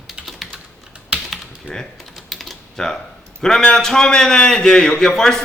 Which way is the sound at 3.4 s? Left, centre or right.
Centre.